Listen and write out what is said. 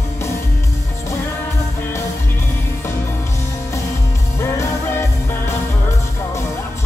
It's where I found Jesus, where I wrecked my first car. I